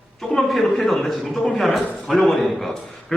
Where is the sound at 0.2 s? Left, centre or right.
Centre.